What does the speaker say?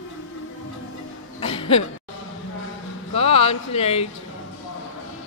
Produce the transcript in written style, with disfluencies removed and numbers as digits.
Go on, Sinead.